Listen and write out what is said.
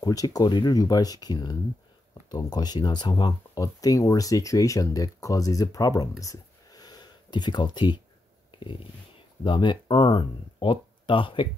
골칫거리를 유발시키는 어떤 것이나 상황. A thing or situation that causes problems. Difficulty. 그 다음에 earn, 얻다,